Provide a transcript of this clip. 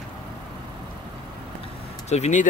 So if you need